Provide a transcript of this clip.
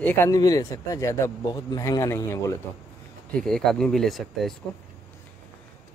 एक आदमी भी ले सकता है, ज़्यादा बहुत महंगा नहीं है बोले तो, ठीक है, एक आदमी भी ले सकता है इसको।